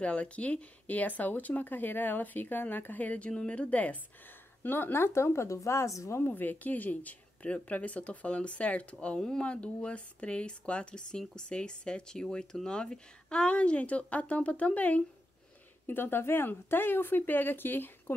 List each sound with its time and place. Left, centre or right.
0.0 s speech: left
4.6 s a woman's voice: left
6.1 s speech: left
15.9 s speech: left